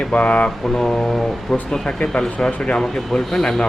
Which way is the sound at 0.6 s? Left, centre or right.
Centre.